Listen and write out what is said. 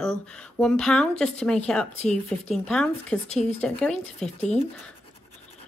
£1 just to make it up to £15, because twos don't go into 15.